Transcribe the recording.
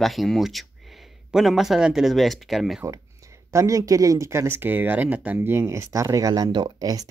Bajen mucho. Bueno, más adelante les voy a explicar mejor. También quería indicarles que Garena también está regalando este